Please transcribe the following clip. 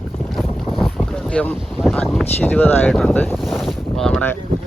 കൃത്യം 5:20 ആയിട്ടുണ്ട്. അപ്പോൾ നമ്മുടെ